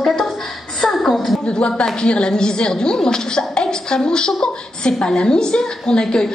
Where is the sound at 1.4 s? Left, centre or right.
Left.